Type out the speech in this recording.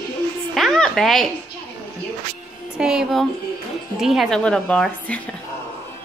Stop, babe. Table. Dee has a little bar set up.